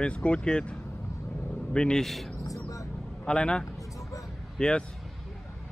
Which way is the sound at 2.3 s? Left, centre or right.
Left.